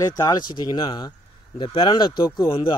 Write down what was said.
தாளிச்சிட்டிங்கன்னா இந்த பிரண்டை தொக்கு வந்து.